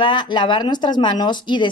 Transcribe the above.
Lavar nuestras manos y